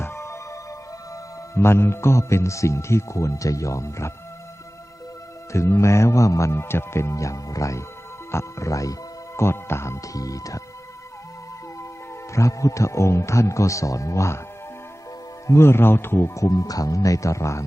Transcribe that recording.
มันก็เป็นสิ่งที่ควรจะยอมรับ ถึงแม้ว่ามันจะเป็นอย่างไร อะไรก็ตามทีเถอะ พระพุทธองค์ท่านก็สอนว่า เมื่อเราถูกคุมขังในตาราง